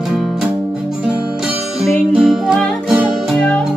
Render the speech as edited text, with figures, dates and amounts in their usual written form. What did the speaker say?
Mình quá thương nhau.